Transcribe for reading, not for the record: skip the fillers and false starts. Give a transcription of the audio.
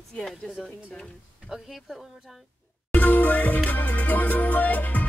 Yeah, just the King of Diamonds. Okay, can you play it one more time? Goes away.